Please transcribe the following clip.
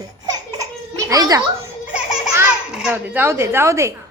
आई जा, जाऊ दे, जाऊ दे, जाऊ दे.